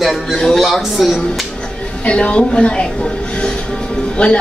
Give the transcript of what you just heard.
And relaxing. Hello? Walang echo. Wala.